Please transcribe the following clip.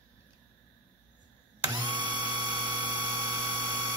(no speech)